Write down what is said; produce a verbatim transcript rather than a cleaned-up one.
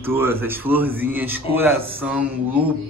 Essas florzinhas, coração, lupa.